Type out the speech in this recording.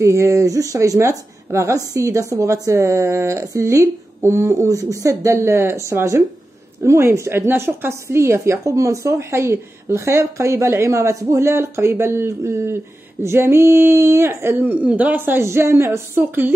فيه جوج شريجمات، راه غير السيدة صورات في الليل وساده الشراجم. المهم عندنا شقه سفليه في يعقوب منصور، حي الخير، قريبه لعماره بوهلال، قريبه لجميع المدرسة، الجامع، السوق. اللي.